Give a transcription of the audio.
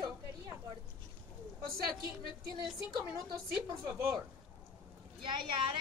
Quería, gordo. O sea, aquí me tienen 5 minutos, sí, por favor. Ya, ya, ahora.